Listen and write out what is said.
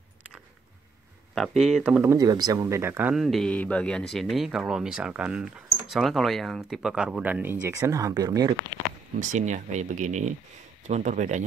Tapi teman-teman juga bisa membedakan di bagian sini kalau misalkan, soalnya kalau yang tipe karbu dan injection hampir mirip mesinnya kayak begini, cuman perbedaannya.